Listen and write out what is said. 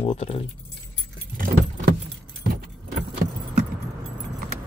Outro ali.